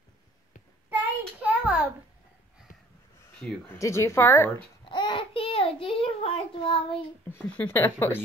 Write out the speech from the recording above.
Daddy Caleb. Pew. Did you fart? Pew, did you fart, Mommy? No.